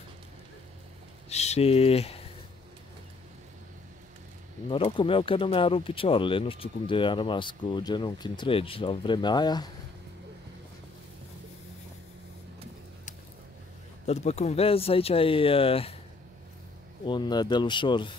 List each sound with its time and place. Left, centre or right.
1.3 s speech: left
4.6 s speech: left
14.0 s speech: left
17.0 s speech: centre